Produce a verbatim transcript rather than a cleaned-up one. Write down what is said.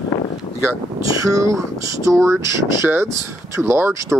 You got two storage sheds, two large storage.